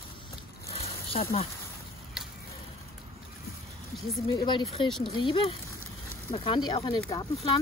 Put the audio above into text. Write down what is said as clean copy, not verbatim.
Schaut mal. Und hier sind mir überall die frischen Triebe. Man kann die auch in den Garten pflanzen.